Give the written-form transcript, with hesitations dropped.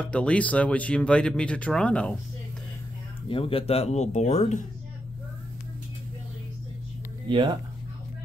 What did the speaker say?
To Lisa, which she invited me to Toronto. Yeah, we got that little board. Yeah.